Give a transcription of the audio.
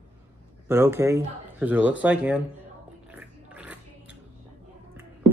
But okay, here's what it looks like, and.